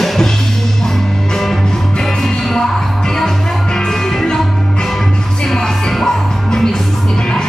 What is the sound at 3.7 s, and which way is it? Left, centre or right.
Music, centre.